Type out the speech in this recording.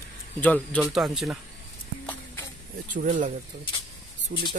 জল জল তো আনছি না, চুরের লাগে তো চুলিটা।